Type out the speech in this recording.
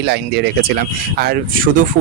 Line দিয়ে রেখেছিলাম। আর শুধু।